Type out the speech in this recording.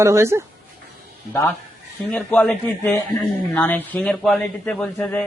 ভালো হয়েছে। দাঁত শিংয়ের কোয়ালিটিতে, মানে শিংয়ের কোয়ালিটিতে বলছে যে।